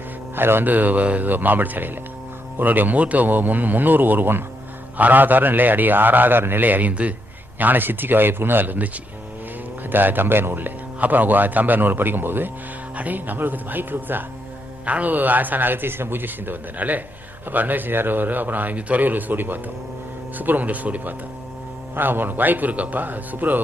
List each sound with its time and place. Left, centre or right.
0.3 s speech: right
0.7 s a man's voice: right
7.6 s a man's voice: right
9.9 s a man's voice: right
14.8 s a man's voice: right
21.9 s a man's voice: right